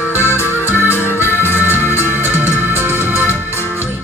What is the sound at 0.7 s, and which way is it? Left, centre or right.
Music, left.